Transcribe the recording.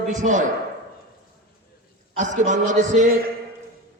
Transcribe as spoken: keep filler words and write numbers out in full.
বিষয়, আজকে বাংলাদেশে।